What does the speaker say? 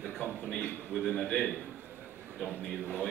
The company within a day. Don't need a lawyer.